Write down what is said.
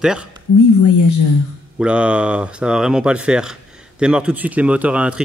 Terre? Oui, voyageur. Oula, ça va vraiment pas le faire. Démarre tout de suite les moteurs à un.